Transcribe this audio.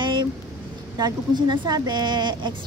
Lagi ko pong sinasabi,